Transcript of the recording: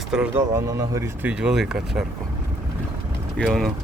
Страждала, вона на горі стоїть велика церква. І воно.